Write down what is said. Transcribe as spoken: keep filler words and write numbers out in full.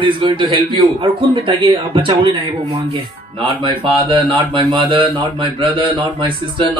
Is going to help you. আৰু কোন তাকে বাচাবলৈ নাহিব মহানকে। Not my father, not my mother, not my brother, not my sister.